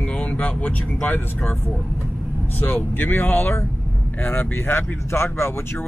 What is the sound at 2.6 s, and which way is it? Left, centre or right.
Speech, left.